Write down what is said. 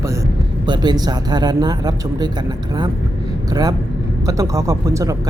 เปิดเป็นสาธารณะรับชมด้วยกันนะครับ ครับ ก็ต้องขอขอบคุณสำหรับ